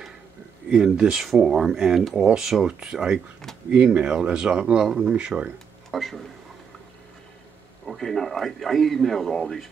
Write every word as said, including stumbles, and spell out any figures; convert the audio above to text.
In this form, and also I emailed as I, well, let me show you. I'll show you. Okay, now I, I emailed all these.